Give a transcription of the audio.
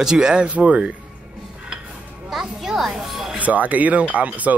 But you asked for it. That's yours. So I can eat them? So.